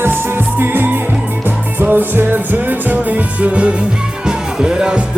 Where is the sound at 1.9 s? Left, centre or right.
Right.